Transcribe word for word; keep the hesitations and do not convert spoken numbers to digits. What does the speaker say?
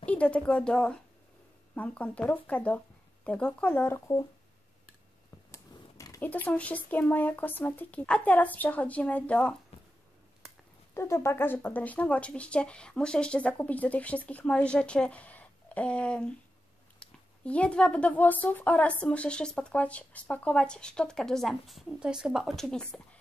I do tego do, mam konturówkę do tego kolorku. I to są wszystkie moje kosmetyki. A teraz przechodzimy do, do, do bagażu podręcznego. Oczywiście muszę jeszcze zakupić do tych wszystkich moich rzeczy yy, jedwab do włosów oraz muszę jeszcze spakować, spakować szczotkę do zębów. To jest chyba oczywiste.